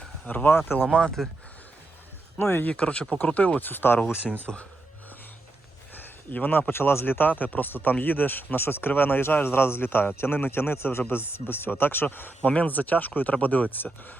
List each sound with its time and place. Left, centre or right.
0.3 s speech: left
1.2 s speech: centre
2.4 s speech: left
2.6 s speech: left
3.7 s speech: left
4.5 s speech: centre
5.9 s speech: left